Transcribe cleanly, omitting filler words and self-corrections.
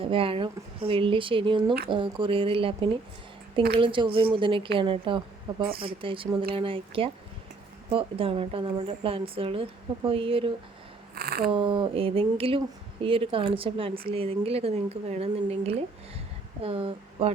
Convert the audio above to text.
വ്യാഴം, വെള്ളി, ശനിയൊന്നും കൊറിയറില്ല. പിന്നെ തിങ്കളും ചൊവ്വയും ബുധനൊക്കെയാണ് കേട്ടോ. അപ്പോൾ അടുത്ത ആഴ്ച മുതലാണ് അയക്കുക. അപ്പോൾ ഇതാണ് കേട്ടോ നമ്മുടെ പ്ലാന്റ്സുകൾ. അപ്പോൾ ഈ ഒരു ഏതെങ്കിലും ഈ ഒരു കാണിച്ച പ്ലാന്റ്സിൽ ഏതെങ്കിലുമൊക്കെ നിങ്ങൾക്ക് വേണമെന്നുണ്ടെങ്കിൽ.